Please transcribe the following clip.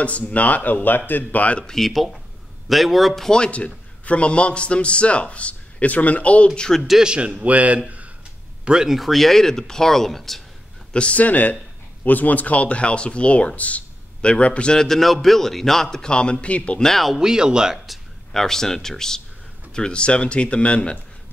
Once not elected by the people. They were appointed from amongst themselves. It's from an old tradition when Britain created the Parliament. The Senate was once called the House of Lords. They represented the nobility, not the common people. Now we elect our senators through the 17th Amendment.